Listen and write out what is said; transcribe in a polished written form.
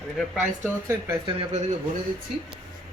আর এটার প্রাইসটা হচ্ছে, প্রাইসটা আমি আপনাদেরকে বলে দিচ্ছি।